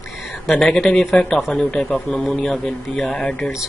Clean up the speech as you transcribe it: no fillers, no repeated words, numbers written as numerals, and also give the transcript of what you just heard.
The negative effect of a new type of pneumonia will be added.